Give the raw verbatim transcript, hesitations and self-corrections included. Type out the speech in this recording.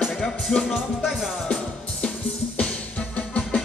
นะครับช่วงน้องแต่งงาน